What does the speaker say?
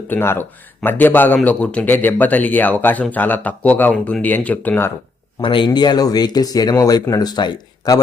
చెప్తున్నారు. మధ్య భాగంలో కూర్చుంటే దెబ్బ తగిలే అవకాశం చాలా తక్కువగా ఉంటుంది అని చెప్తున్నారు. మన ఇండియాలో వెహికల్స్ ఎడమ వైపు నడుస్తాయి. కాబట్టి.